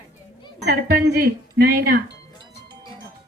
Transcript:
సర్పంచి నైనా.